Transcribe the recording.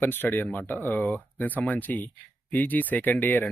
Study అనమాట. దీనికి సంబంధించి PG second year.